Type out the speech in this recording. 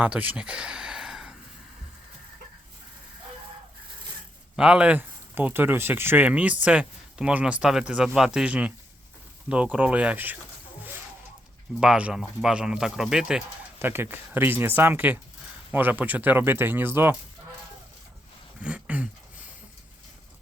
Маточник. Але, повторюсь, якщо є місце, то можна ставити за 2 тижні до окролу ящик. Бажано, бажано так робити, так як різні самки, може почати робити гніздо.